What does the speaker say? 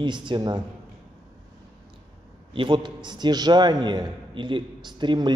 Истина. И вот стяжание или стремление.